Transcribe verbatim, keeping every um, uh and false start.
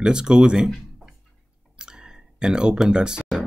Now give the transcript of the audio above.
Let's go there and open that server.